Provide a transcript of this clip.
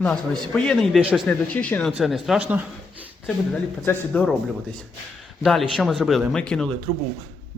У нас вони всі поєднані, де щось недочищено, це не страшно. Це буде далі в процесі дороблюватись. Далі, що ми зробили? Ми кинули трубу.